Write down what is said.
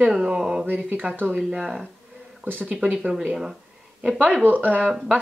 Non ho verificato questo tipo di problema. E poi boh,